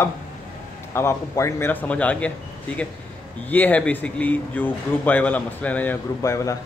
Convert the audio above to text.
अब आपको पॉइंट मेरा समझ आ गया, ठीक है। ये है बेसिकली जो ग्रुप बाय वाला मसला है ना, या ग्रुप बाय वाला।